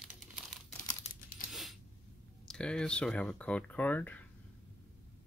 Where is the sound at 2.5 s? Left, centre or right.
Centre.